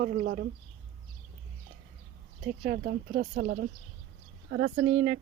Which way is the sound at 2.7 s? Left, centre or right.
Right.